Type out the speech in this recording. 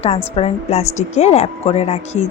Transparent প্লাস্টিকে rap করে রাখি।